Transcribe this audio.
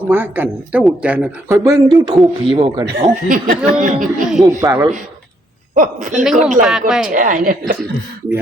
มากัน เจ้าฮู้จักนะ ข้อยเบิ่งยูทูบผีเว้ากัน เอ้า งุ้มปากแล้ว เพิ่นได้งุ้มปากไว้ กดไลค์กดแชร์ให้เนี่ย เ